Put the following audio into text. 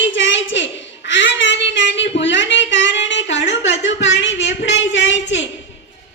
જાય છે. આ નાની નાની ભૂલોને કારણે ઘણું બધું પાણી વેફડાઈ જાય છે.